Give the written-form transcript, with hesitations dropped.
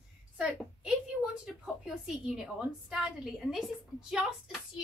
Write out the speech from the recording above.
So if you wanted to pop your seat unit on standardly, and this is just assuming